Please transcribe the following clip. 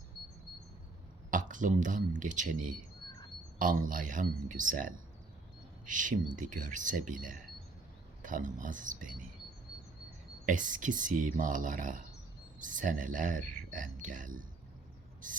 Aklımdan geçeni anlayan güzel, şimdi görse bile tanımaz beni. Eski simalara seneler engel.